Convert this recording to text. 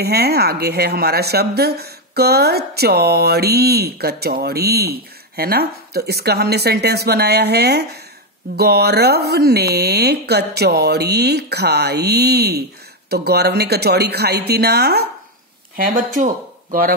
हैं। आगे है हमारा शब्द कचौड़ी, कचौड़ी है ना। तो इसका हमने सेंटेंस बनाया है, गौरव ने कचौड़ी खाई। तो गौरव ने कचौड़ी खाई थी ना, है बच्चों? गौरव।